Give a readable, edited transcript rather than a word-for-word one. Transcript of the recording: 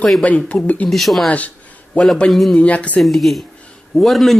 Koy bañ pour bu indi chômage wala bañ nit ñi ñàkk seen liggéey. War nañu.